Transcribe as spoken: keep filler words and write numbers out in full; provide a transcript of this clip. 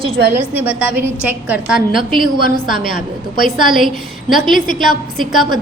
જ્વેલર્સને બતાવીને ચેક કરતા નકલી હોવાનું સામે આવ્યું હતું. પૈસા લઈ નકલી સિક્કા સિક્કા.